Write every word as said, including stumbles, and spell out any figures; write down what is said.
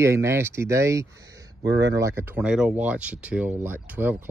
A nasty day. We're under like a tornado watch until like twelve o'clock.